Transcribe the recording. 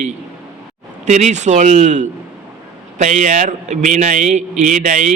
திரிசொல் பெயர், வினை, இடை.